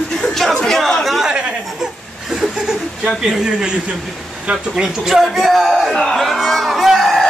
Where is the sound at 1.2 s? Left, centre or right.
Centre.